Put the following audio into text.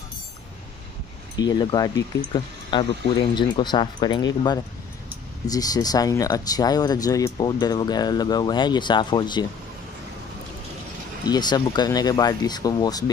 ये लगा दी किक। अब पूरे इंजन को साफ़ करेंगे एक बार, जिससे शाइन अच्छी आए और जो ये पाउडर वगैरह लगा हुआ है ये साफ़ हो जाए। ये सब करने के बाद इसको वॉश।